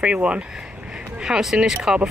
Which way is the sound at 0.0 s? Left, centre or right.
Right.